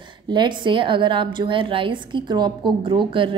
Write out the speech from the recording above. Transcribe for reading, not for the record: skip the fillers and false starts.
Let's say अगर आप जो है राइस की क्रॉप को ग्रो कर रहे